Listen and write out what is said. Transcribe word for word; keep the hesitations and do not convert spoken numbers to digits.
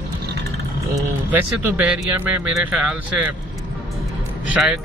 तो वैसे तो बहरिया में मेरे ख्याल से शायद।